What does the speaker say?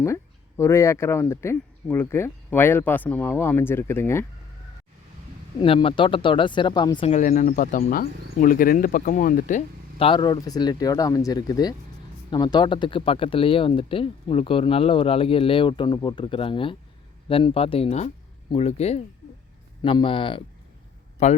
ஒரு ஏக்கரா வந்துட்டு உங்களுக்கு வயல் பாசனமாகவும் அமைஞ்சிருக்குதுங்க. நம்ம தோட்டத்தோட சிறப்பு அம்சங்கள் என்னென்னு பார்த்தோம்னா, உங்களுக்கு ரெண்டு பக்கமும் வந்துட்டு தார் ரோடு ஃபெசிலிட்டியோடு அமைஞ்சிருக்குது. நம்ம தோட்டத்துக்கு பக்கத்துலேயே வந்துட்டு உங்களுக்கு ஒரு நல்ல ஒரு அழகிய லே அவுட் ஒன்று போட்டிருக்கிறாங்க. தென் பார்த்தீங்கன்னா உங்களுக்கு நம்ம.